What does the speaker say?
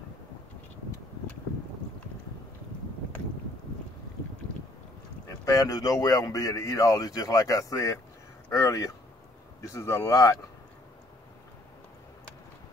And fam, there's no way I'm gonna be able to eat all this, just like I said earlier. This is a lot.